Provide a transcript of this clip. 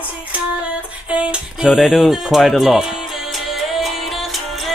So they do quite a lot.